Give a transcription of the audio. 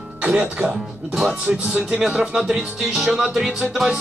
Клетка 20 сантиметров на 30, еще на 32.